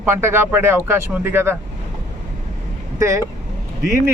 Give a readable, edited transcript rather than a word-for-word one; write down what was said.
పంట కాపాడే అవకాశం ఉంది కదా. అంటే దీన్ని.